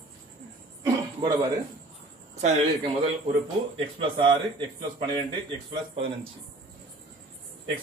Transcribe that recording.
போட பாரு. சார் எழுதியிருக்கேன். முதல் உறுப்பு x plus 6, x plus 12, x plus 15. X.